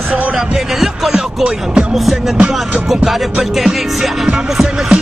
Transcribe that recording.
Ahora viene loco, loco y jangueamos en el barrio con cara de pertenencia. Vamos en el.